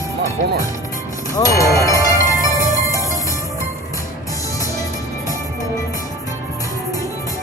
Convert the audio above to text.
Come on, four more. Oh.